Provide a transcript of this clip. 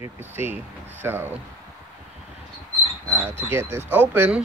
You can see. So to get this open,